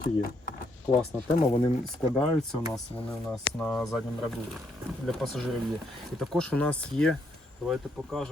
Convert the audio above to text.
Є. Класна тема, вони складаються у нас, вони у нас на задньому ряду для пасажирів є. І також у нас є, давайте покажемо.